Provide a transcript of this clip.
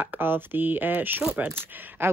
Of the shortbreads. I